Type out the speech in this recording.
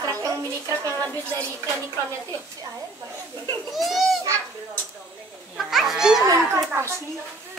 Yang mini crab yang habis dari iklan-iklannya itu ya. Aku main crab asli.